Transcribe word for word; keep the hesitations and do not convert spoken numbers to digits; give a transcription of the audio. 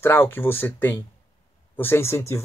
O que você tem. Você é incentivado.